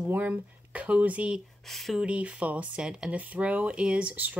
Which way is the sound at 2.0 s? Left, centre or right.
Centre.